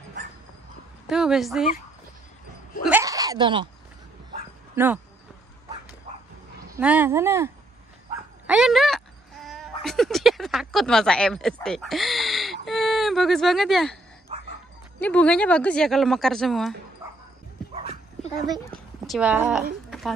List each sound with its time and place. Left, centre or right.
1.0 s speech: centre
2.8 s a sound: centre
4.3 s dog: centre
6.1 s bow-wow: centre
6.8 s speech: centre
8.5 s a sound: centre
15.0 s speech: centre
17.0 s music: centre
19.0 s speech: centre
19.9 s a sound: centre